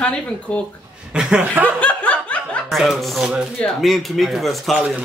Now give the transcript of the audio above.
Can't even cook. So, me and Kamika versus Talia and